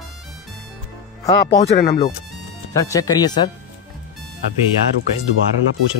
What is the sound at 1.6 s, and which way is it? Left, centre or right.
Speech, left.